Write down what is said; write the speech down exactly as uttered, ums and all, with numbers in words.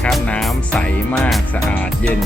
ครับน้ำใสมากสะอาดเย็น